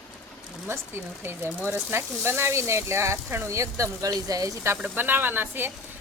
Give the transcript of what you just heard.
મસ્તીનું થઈ જાય. મોરસ નાખીને બનાવીને એટલે આ અથાણું એકદમ ગળી જાય. હજી તો આપણે બનાવવાના છે.